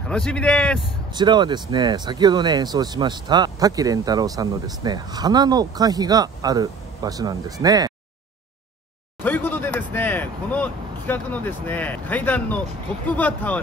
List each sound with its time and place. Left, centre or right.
0.1 s a man's voice: centre
1.1 s speech: centre
9.2 s a sound: centre